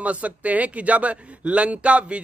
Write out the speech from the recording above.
समझ सकते हैं कि जब लंका।